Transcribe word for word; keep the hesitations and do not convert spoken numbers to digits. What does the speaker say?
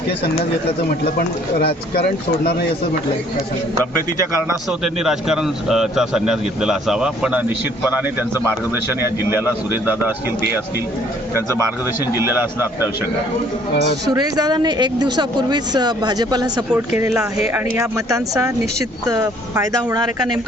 राजकीय संन्यास घेतल्याचं म्हटलं, पण राजकारण सोडणार नाही असं म्हटलंय, काय सांगा? तब्येतीच्या कारणास्तव त्यांनी राजकारण अ, चा संन्यास घेतलेला असावा, पण निश्चितपणाने त्यांचं मार्गदर्शन या जिल्ह्याला, सुरेशदादा असतील, ते असतील, त्यांचं मार्गदर्शन जिल्ह्याला असणं अत्यावश्यक आहे. सुरेश दादांनी एक दिवसापूर्वीच अ, भाजपला सपोर्ट केलेला आहे आणि या मतांचा निश्चित अ, फायदा होणार आहे का नेमकं?